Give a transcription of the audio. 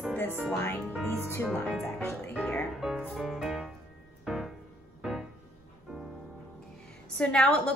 This line, these two lines actually here. So now it looks